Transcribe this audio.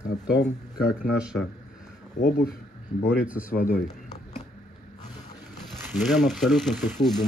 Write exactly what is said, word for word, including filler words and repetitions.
О том, как наша обувь борется с водой. Берем абсолютно сухую бумагу.